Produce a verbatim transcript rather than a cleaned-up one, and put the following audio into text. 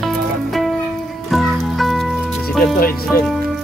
Insiden tuh, insiden.